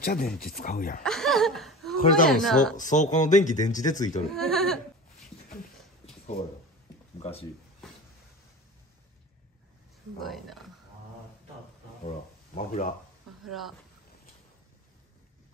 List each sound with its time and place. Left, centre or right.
0.0 s speech: left
1.0 s laughter: centre
2.2 s speech: centre
2.8 s speech: left
4.3 s speech: centre
7.2 s speech: centre
10.2 s speech: centre
12.5 s speech: left
13.4 s speech: centre